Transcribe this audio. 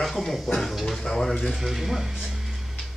Como cuando estaba en el vientre de su madre.